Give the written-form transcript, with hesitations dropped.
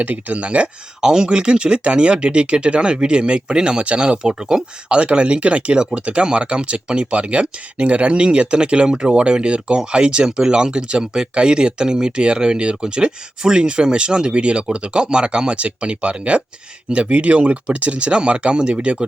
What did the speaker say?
கேட்டுக்கிட்டு இருந்தாங்க. அவங்களுக்குன்னு சொல்லி தனியாக டெடிக்கேட்டடான வீடியோ மேக் பண்ணி நம்ம சேனலில் போட்டிருக்கோம். அதுக்கான லிங்க் நான் கீழே கொடுத்துருக்கேன், மறக்காமல் செக் பண்ணி பாருங்கள். நீங்கள் ரன்னிங் எத்தனை கிலோமீட்டர் ஓட வேண்டியது இருக்கும், high jump, long jump, கயிறு எத்தனை மீட்டர் ஏற வேண்டியது இருக்கும்னு சொல்லி ஃபுல் இன்ஃபர்மேஷனும் அந்த வீடியோவில் கொடுத்துருக்கோம். மறக்காமல் செக் பண்ணி பாருங்கள். இந்த வீடியோ உங்களுக்கு பிடிச்சிருந்துச்சுன்னா மறக்காமல் இந்த வீடியோக்கு.